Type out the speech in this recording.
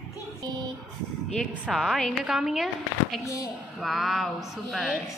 எக்ஸா? எங்க காமிங்க? X. Wow, super.